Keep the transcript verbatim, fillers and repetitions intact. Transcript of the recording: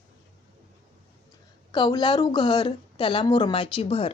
कौलारू घर, त्याला मुरमाची भर.